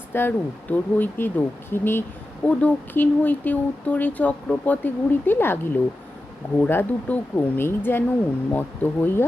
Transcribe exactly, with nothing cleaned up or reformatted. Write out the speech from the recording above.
বিস্তার উত্তর হইতে দক্ষিণে ও দক্ষিণ হইতে উত্তরে চক্রপথে ঘুরিতে লাগিল। ঘোড়া দুটো ক্রমেই যেন উন্মত্ত হইয়া।